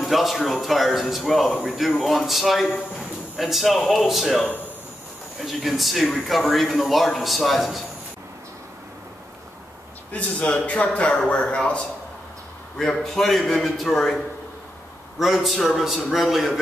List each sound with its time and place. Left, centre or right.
0.0 s a man's voice: centre
10.1 s a man's voice: centre